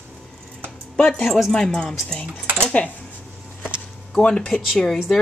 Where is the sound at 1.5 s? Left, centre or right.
Centre.